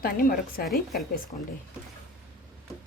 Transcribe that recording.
దాన్ని మరొకసారి కలిపేసుకోండి.